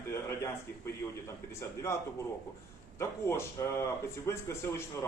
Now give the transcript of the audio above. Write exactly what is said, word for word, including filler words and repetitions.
Радянських періодів, там п'ятдесят дев'ятого року. Також е, Коцюбинською селищною